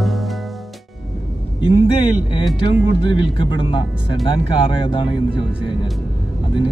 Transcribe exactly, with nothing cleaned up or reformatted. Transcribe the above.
ഇന്ത്യയിൽ ഏറ്റവും കൂടുതൽ വിൽക്കപ്പെടുന്ന സെഡാൻ കാർ ഏതാണ് എന്ന് ചോദിച്ചു കഴിഞ്ഞാൽ അതിന്